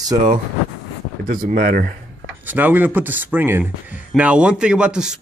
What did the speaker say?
So it doesn't matter. So now we're going to put the spring in. Now, one thing about the